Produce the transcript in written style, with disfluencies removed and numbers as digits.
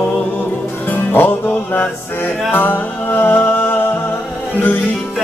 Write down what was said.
踊らせ歩いて。